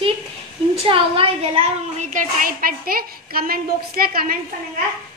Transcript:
இன்ஷா அல்லாஹ் இது எல்லாரும் உங்கள் வீட்டில் ட்ரை பண்ணிட்டு கமெண்ட் பாக்ஸில் கமெண்ட் பண்ணுங்கள்.